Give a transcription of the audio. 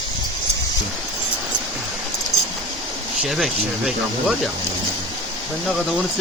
Şebek şebek ama var ya. Ben ne kadar onu.